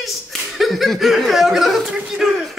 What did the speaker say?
Kan je elke dag een trucje doen?